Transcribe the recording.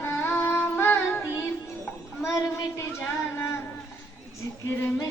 नाम मर मिट जाना, जिक्र में।